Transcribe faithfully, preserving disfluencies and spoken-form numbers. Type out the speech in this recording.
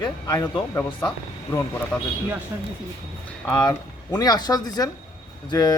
আইনত ব্যবস্থা গ্রহণ করা তাদের বিরুদ্ধে। আর উনি আশ্বাস দিচ্ছেন যে।